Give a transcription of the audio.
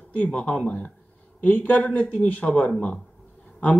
মহামায়া। এই কারণে তিনি সবার মা।